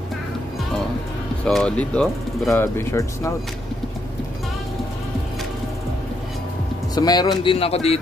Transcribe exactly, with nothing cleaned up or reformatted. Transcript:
Oh, solid oh. Grabe, short snout. So meron din ako dito.